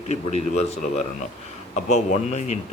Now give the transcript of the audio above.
இப்படி ரிவர்ஸில் வரணும். அப்போ 1 இன்ட்டு.